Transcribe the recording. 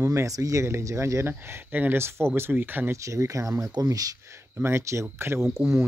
Umese uyiyekele nje kanjena. Lengele-4 bese uyikha ngejeke, uyikha ngekomishi noma ngejeke, uqhele wonke umuntu.